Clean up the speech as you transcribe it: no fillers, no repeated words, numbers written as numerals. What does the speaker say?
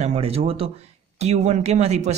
મળે? જુઓ તો Q1 કેમાંથી?